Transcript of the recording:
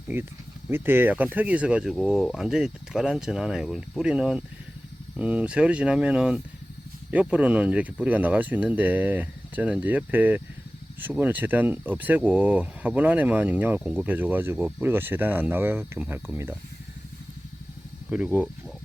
이게 밑에 약간 턱이 있어 가지고 완전히 깔아앉지는 않아요. 뿌리는 세월이 지나면은 옆으로는 이렇게 뿌리가 나갈 수 있는데, 저는 이제 옆에 수분을 최대한 없애고 화분 안에만 영양을 공급해 줘 가지고 뿌리가 최대한 안 나가게끔 할 겁니다. 그리고